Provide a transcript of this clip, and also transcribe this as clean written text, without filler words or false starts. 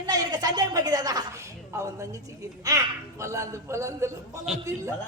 என்ன எனக்கு சந்தேகம் இருக்குதா? அவன் தங்கச்சிக்கு பல்லாந்து பல்லாந்து இல்ல, பல்லாந்து இல்ல.